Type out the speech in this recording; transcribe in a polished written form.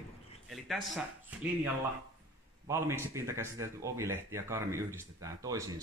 Eli tässä linjalla valmiiksi pintakäsitelty ovilehti ja karmi yhdistetään toisiinsa.